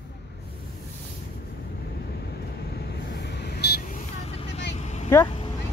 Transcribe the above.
क्या?